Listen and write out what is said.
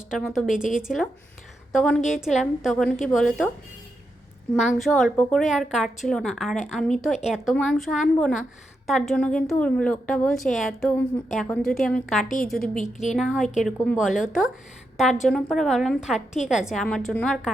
10টার মতো বেজে গেছিলো তখন গিয়েছিলাম। তখন কি বলো তো, মাংস অল্প করে আর কাটছিল না। আর আমি তো এত মাংস আনবো না, তার জন্য কিন্তু লোকটা বলছে এত এখন যদি আমি কাটি যদি বিক্রি না হয় কীরকম বলো তো। তার জন্য পরে ভাবলাম থাক ঠিক আছে, আমার জন্য আর।